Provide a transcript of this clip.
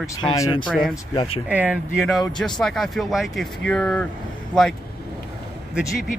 Expensive brands. Gotcha. And you know, just like I feel like if you're like the GP.